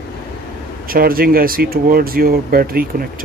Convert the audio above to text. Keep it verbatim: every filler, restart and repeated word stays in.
Charging I C towards your battery connector.